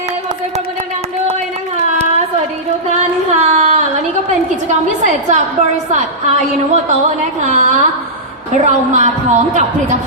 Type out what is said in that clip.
ขอเสียงปรบมือดังๆด้วยนะคะ สวัสดีทุกท่านค่ะ และนี่ก็เป็นกิจกรรมพิเศษจากบริษัทอายิโนะโมะโต๊ะนะคะ เรามาพร้อมกับผลิต